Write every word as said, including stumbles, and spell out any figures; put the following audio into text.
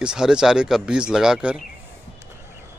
इस हरे चारे का बीज लगाकर।